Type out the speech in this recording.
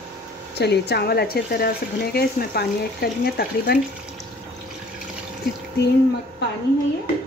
चलिए चावल अच्छे तरह से भुने गए, इसमें पानी ऐड कर देंगे। तकरीबन 3 मग पानी है ये।